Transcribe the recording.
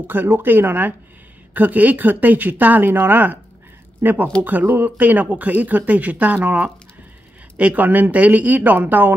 Khởi lúc cây nó nè, khởi cái khởi tây chỉ ta li nó nè, nên bảo cô khởi lúc cây nó cô khởi khởi tây chỉ ta nó, để còn nên tế lý ít đòn tàu.